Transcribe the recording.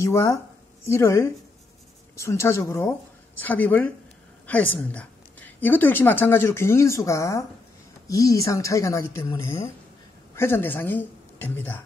2와 1을 순차적으로 삽입을 하였습니다. 이것도 역시 마찬가지로 균형인수가 2 이상 차이가 나기 때문에 회전 대상이 됩니다.